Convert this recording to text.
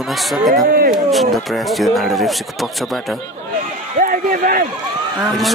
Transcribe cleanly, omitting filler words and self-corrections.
हुन सकेनन्। सुन्दर प्रयास थियो नाडर एफसीको पक्षबाट।